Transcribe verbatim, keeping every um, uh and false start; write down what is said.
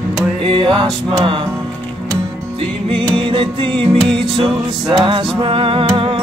ए आसमा तिमी नै तिमी छौ सासमा।